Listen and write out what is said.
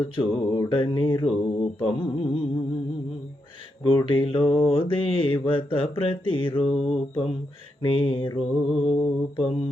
చూడని రూపం, గుడిలో దేవత ప్రతిరూపం నీ రూపం.